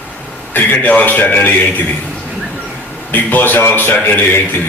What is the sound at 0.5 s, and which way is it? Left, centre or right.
A man's voice, left.